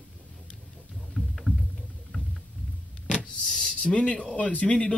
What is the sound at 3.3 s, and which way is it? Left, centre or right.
Power windows, centre.